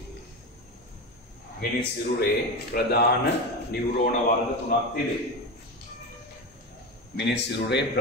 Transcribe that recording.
මිනිස් සිරුරේ ප්‍රධාන නියුරෝන වර්ග තුනක් තිබේ. මිනිස් සිරුරේ.